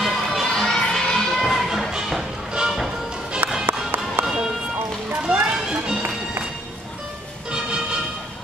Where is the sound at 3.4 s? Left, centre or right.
Right.